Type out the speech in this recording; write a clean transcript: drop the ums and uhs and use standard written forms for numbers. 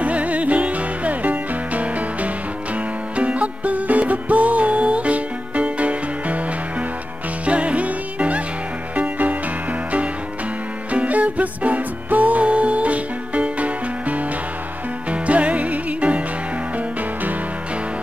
Unbelievable shame, irresponsible dame.